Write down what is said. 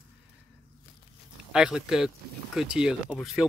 Eigenlijk kun je het hier op het filmpje.